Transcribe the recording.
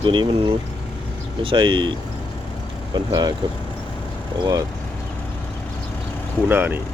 ตัวนี้มัน ไม่ใช่ ปัญหาครับ เพราะว่า คู่หน้านี่